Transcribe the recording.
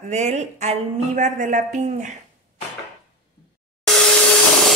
Del almíbar de la piña.